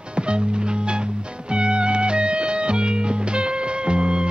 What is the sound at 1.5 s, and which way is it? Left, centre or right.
Music, right.